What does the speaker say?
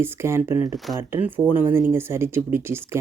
Scan பண்ணிட்டு காட்டுறேன். ஃபோனை வந்து நீங்கள் சரித்து பிடிச்சி ஸ்கேன்.